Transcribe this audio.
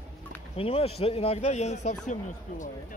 Понимаешь, иногда я совсем не успеваю.